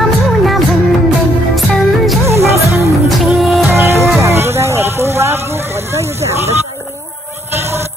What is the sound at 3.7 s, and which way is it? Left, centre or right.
Music, right.